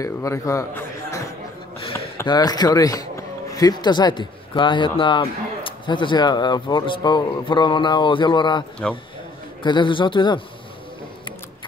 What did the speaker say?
Var eitthvað. Já, Kári, fimmta sæti. Hvað hérna, þetta sé að spá forráðamanna og þjálfara. Já. Hvernig ertu sáttur við það?